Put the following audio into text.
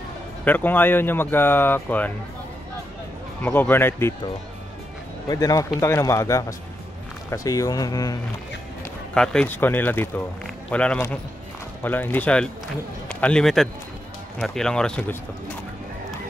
Pero kung ayaw nyo mag-overnight dito, pwede naman punta kayo ng maaga kasi yung cottage ko nila dito, wala, hindi siya unlimited, hanggat ilang oras yung gusto.